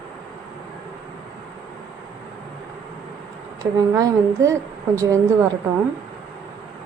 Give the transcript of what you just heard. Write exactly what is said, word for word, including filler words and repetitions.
இப்போ வெங்காயம் வந்து கொஞ்சம் வெந்து வரட்டும்.